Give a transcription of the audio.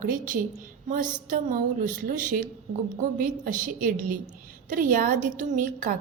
काकडीची मस्त मऊ लुसलुशीत गुबगुबीत अशी इडली. तर याआधी तुम्ही.